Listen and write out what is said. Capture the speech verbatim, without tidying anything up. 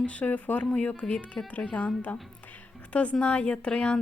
Іншою формою квітки троянда. Хто знає троянду.